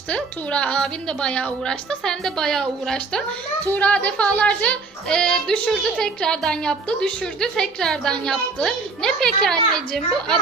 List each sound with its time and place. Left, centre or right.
0.1 s speech: centre
3.7 s speech: left; by 10.3 s centre